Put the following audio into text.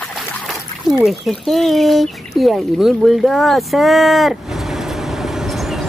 Wehehe, yang ini bulldozer.